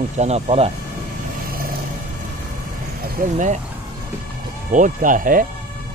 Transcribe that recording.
चना पड़ा है। असल में होत का है।